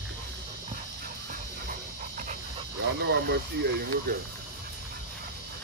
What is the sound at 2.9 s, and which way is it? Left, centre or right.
Speech, right.